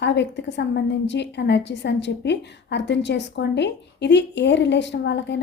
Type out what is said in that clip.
ఆ వ్యక్తికి సంబంధించి ఎనర్జీస్ అని చెప్పి అర్థం చేసుకోండి. ఇది ఏ రిలేషన్ వాళ్ళకైనా.